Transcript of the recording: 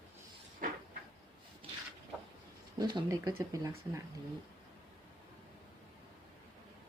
เมื่อสำเร็จก็จะเป็นลักษณะนี้